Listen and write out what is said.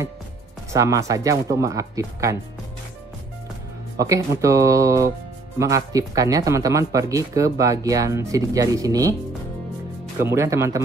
Sama saja untuk mengaktifkan. Oke, untuk mengaktifkannya teman-teman pergi ke bagian sidik jari sini. Kemudian teman-teman